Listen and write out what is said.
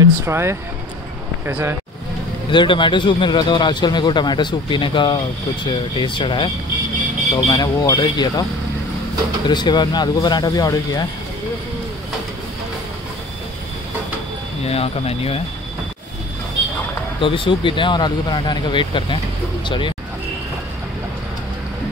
Let's try कैसा है। इधर टमाटो सूप मिल रहा था और आजकल मेरे को टमाटो सूप पीने का कुछ टेस्ट चढ़ा है, तो मैंने वो ऑर्डर किया था। फिर उसके बाद मैं आलू का पराठा भी ऑर्डर किया है। ये यहाँ का मेन्यू है। तो अभी सूप पीते हैं और आलू के पराठा आने का वेट करते हैं। चलिए।